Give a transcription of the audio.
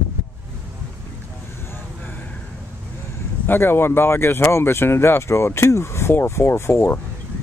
I got one about like this home, but it's an industrial, 2444.